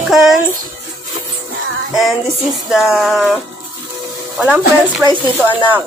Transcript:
Chicken. And this is the... Walang french fries dito, anak.